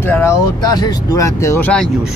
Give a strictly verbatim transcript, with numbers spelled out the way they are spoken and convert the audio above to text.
Declarado tases durante dos años.